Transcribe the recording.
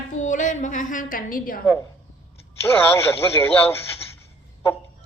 ปูเล่นบ่คะห่างกันนิดเดียว เออห่างกันก็เดี๋ยวย่าง